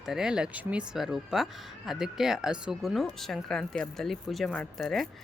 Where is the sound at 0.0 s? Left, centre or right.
Centre.